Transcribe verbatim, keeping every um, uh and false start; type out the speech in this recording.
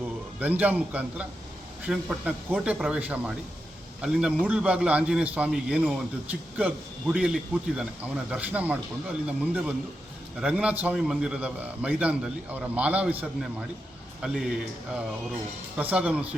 ಗಂಜಾಂ ಮುಖಾಂತರ ಶ್ರೀರಂಗಪಟ್ಟಣ ಕೋಟೆ ಪ್ರವೇಶ ಮಾಡಿ, ಅಲ್ಲಿಂದ ಮೂಡಲಬಾಗಿಲು ಆಂಜನೇಯ ಸ್ವಾಮಿ ಏನು ಒಂದು ಚಿಕ್ಕ ಗುಡಿಯಲ್ಲಿ ಕೂತಿದ್ದಾನೆ, ಅವನ ದರ್ಶನ ಮಾಡಿಕೊಂಡು, ಅಲ್ಲಿಂದ ಮುಂದೆ ಬಂದು ರಂಗನಾಥ ಸ್ವಾಮಿ ಮಂದಿರದ ಮೈದಾನದಲ್ಲಿ ಅವರ ಮಾಲಾ ವಿಸರ್ಜನೆ ಮಾಡಿ, ಅಲ್ಲಿ ಆ, ಅವರು ಪ್ರಸಾದವನ್ನು ಸ್ವೀ.